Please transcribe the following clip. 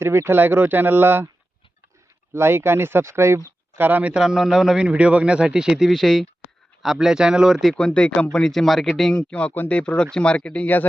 Shri Vitthal agro चॅनलला like आणि subscribe करा मित्रांनो, नवनवीन व्हिडिओ बघण्यासाठी शेतीविषयी. आपल्या चॅनलवरती कोणत्याही कंपनीची मार्केटिंग किंवा कोणत्याही प्रोडक्टची मार्केटिंग यासाठी.